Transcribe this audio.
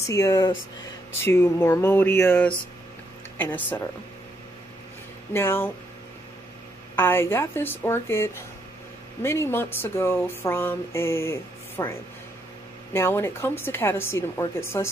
To Mormodia, and etc. Now, I got this orchid many months ago from a friend. Now, when it comes to Catasetum orchids, let's